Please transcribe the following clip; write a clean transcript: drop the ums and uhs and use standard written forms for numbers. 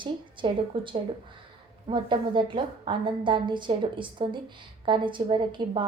చెడుకు చెడు. మొట్టమొదట్లో ఆనందాన్ని చెడు ఇస్తుంది, కానీ చివరికి.